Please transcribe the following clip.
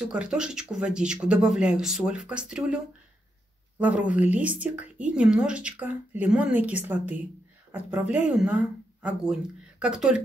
Картошечку в водичку, добавляю соль в кастрюлю, лавровый листик и немножечко лимонной кислоты. Отправляю на огонь. Как только